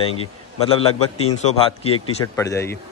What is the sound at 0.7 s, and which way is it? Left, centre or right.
A man's voice, centre.